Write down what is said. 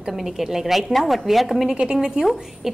Communicate. Like right now, what we are communicating with you, it